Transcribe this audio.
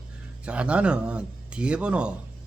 자, 나는 뒤에 번호.